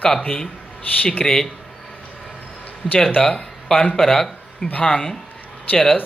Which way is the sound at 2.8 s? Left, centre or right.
Centre.